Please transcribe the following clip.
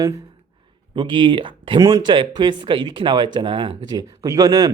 여기 대문자 FS가 이렇게 나와 있잖아. 그지? 그럼 이거는.